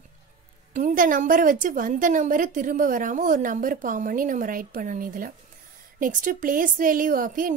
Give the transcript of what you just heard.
இந்த நம்பரை வச்சு வந்த நம்பரை திரும்ப வராமல் ஒரு நம்பர் ஃபார்ம் பண்ணி நம்ம ரைட் பண்ணணும் இதில். Next place value of a.